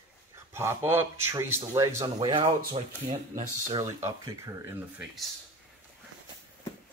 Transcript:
Pop up, trace the legs on the way out so I can't necessarily upkick her in the face.